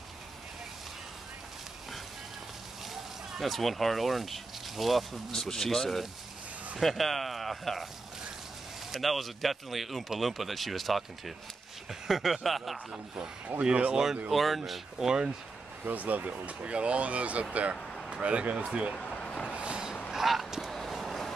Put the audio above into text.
That's one hard orange to pull off. That's what she said. And that was definitely Oompa Loompa that she was talking to. She loves the Oompa. All the girls love the Oompa, orange, orange. Girls love the Oompa. We got all of those up there. Ready? Okay, let's do it.